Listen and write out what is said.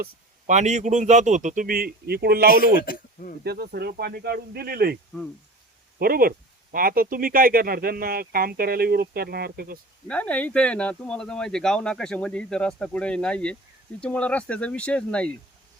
पाणी इकडून जात होतं, तुम्ही इकडून लावलं होतं, त्याचं सरळ पाणी काढून दिलेलं आहे. बरोबर. मग आता तुम्ही काय करणार? त्यांना काम करायला विरोध करणार का कसं? नाही नाही, इथे आहे ना, तुम्हाला तर माहिती आहे, गाव नकाशामध्ये इथं रस्ता कुठे नाहीये, तिच्यामुळे रस्त्याचा विषयच नाही.